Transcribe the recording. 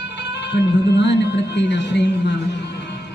પણ ભગવાન પ્રત્યેના પ્રેમમાં.